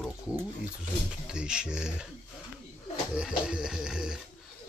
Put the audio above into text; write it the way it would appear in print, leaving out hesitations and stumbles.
Roku i tu są ptysie. Hehehehe.